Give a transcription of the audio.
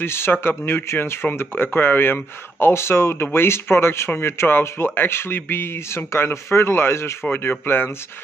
Suck up nutrients from the aquarium. Also, the waste products from your tribes will actually be some kind of fertilizers for your plants.